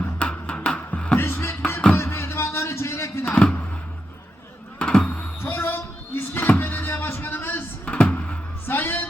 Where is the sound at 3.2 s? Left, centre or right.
Left.